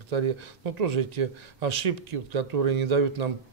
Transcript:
Но тоже эти ошибки, которые не дают нам.